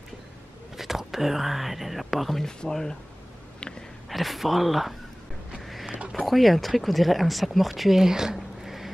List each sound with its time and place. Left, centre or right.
0.7 s speech: centre
2.4 s speech: centre
4.1 s speech: centre
5.9 s a sound: right
6.2 s speech: centre
8.0 s a sound: centre